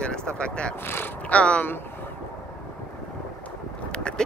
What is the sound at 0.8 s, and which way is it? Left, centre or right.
Speech, left.